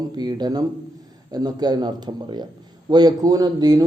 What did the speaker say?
പീഡനം എന്നൊക്കെ അതിനർത്ഥം പറയാം. വയക്കൂന ദീനു.